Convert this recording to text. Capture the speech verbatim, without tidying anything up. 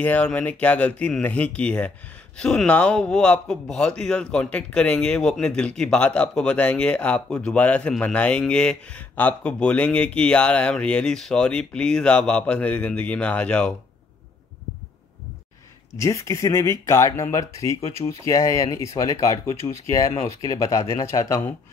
है और मैंने क्या गलती नहीं की है। सो now वो आपको बहुत ही जल्द कांटेक्ट करेंगे, वो अपने दिल की बात आपको बताएंगे, आपको दोबारा से मनाएंगे, आपको बोलेंगे कि यार I am really sorry, please आप वापस मेरी ज़िंदगी में आ जाओ। जिस किसी ने भी card number three को चूज़ किया है, यानी इस वाले कार्ड को चूज़ किया है, मैं उसके लिए बता देना चाहता हूँ।